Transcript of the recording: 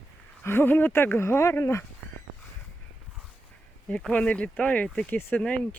Воно так гарно. Як вони літають, такі синенькі.